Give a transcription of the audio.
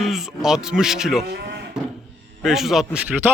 560 kilo. 560 kilo. Tamam.